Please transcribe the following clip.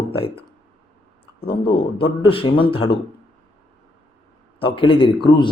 ಹೋಗ್ತಾಯಿತ್ತು. ಅದೊಂದು ದೊಡ್ಡ ಶ್ರೀಮಂತ ಹಡಗು. ತಾವು ಕೇಳಿದ್ದೀರಿ ಕ್ರೂಸ್.